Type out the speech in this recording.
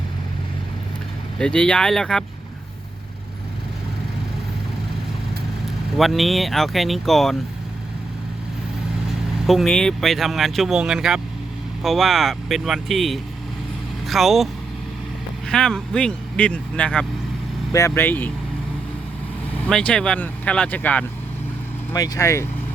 เดี๋ยวจะย้ายแล้วครับ วันนี้เอาแค่นี้ก่อน พรุ่งนี้ไปทำงานชั่วโมงกันครับ เพราะว่าเป็นวันที่เขาห้ามวิ่งดินนะครับ แบบใดอีก ไม่ใช่วันข้าราชการ ไม่ใช่